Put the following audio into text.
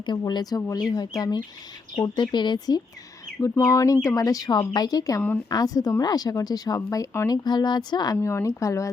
বলেছো বলেই হয়তো আমি করতে পেরেছি। গুড মর্নিং তোমাদের সবাইকে, কেমন আছো তোমরা? আশা করছি সবাই অনেক ভালো আছো, আমি অনেক ভালো আছি।